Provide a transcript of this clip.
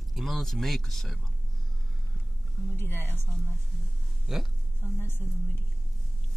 今のうちメイクしちゃえば。無理だよ、そんなすぐ。え？そんなすぐ無理。